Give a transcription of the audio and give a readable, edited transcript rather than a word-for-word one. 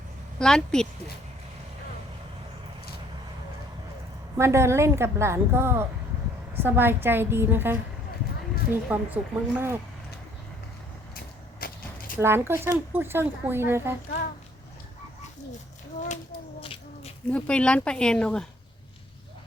ร้านปิด มาเดินเล่นกับหลานก็สบายใจดีนะคะ มีความสุขมาก ๆ หลานก็ช่างพูดช่างคุยนะคะ ก็ เนื้อไปร้านป้าแอนเอาค่ะ